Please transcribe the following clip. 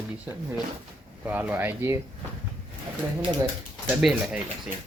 તો હાલો, આજે આપણે છે ને ભાઈ તબેલા આવ્યા છે.